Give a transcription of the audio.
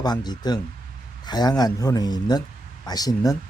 방지 등 다양한 효능이 있는 맛있는